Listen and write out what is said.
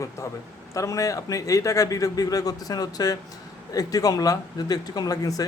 করতে হবে। তার মানে আপনি এই টাকায় বিক্রয় করতেছেন হচ্ছে একটি কমলা, যদি একটি কমলা কিনছে।